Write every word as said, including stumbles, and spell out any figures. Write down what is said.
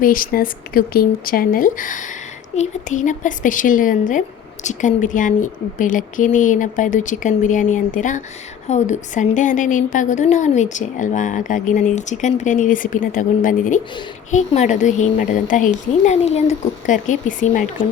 Veshna's cooking channel. ಇವತ್ತೇನಪ್ಪ special ಅಂದರೆ chicken biryani. ಬೆಳಗ್ಗೆನೇ ಏನಪ್ಪ ಇದು ಚಿಕನ್ ಬಿರಿಯಾನಿ ಅಂತೀರಾ? ಹೌದು, ಸಂಡೇ ಅಂದರೆ ನೆನಪಾಗೋದು ನಾನ್ ವೆಜ್ಜೇ ಅಲ್ವಾ? ಹಾಗಾಗಿ ನಾನು ಇಲ್ಲಿ ಚಿಕನ್ ಬಿರಿಯಾನಿ ರೆಸಿಪಿನ ತೊಗೊಂಡು ಬಂದಿದ್ದೀನಿ. ಹೇಗೆ ಮಾಡೋದು, ಏನು ಮಾಡೋದು ಅಂತ ಹೇಳ್ತೀನಿ. ನಾನಿಲ್ಲಿ ಒಂದು ಕುಕ್ಕರ್ಗೆ ಬಿಸಿ ಮಾಡಿಕೊಂಡು.